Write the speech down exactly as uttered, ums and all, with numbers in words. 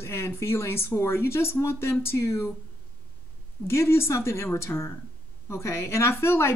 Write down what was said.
And feelings for, you just want them to give you something in return. Okay. And I feel like